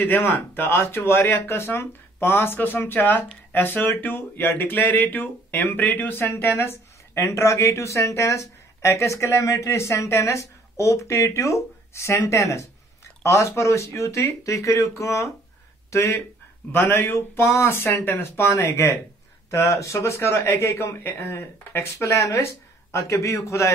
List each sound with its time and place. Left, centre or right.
0.0 s speech: left
16.7 s speech: left